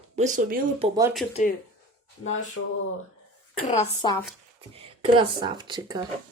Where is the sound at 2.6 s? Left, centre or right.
Left.